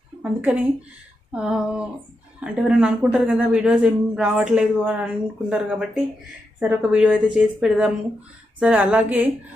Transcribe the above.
అందుకని అంటే ఎవరైనా అనుకుంటారు కదా వీడియోస్ ఏం రావట్లేదు అని అనుకుంటారు కాబట్టి సరే ఒక వీడియో అయితే చేసి పెడదాము. సరే అలాగే.